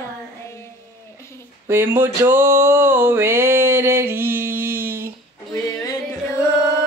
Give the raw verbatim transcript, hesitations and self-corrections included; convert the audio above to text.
Wĩ mũndũ wĩrĩri.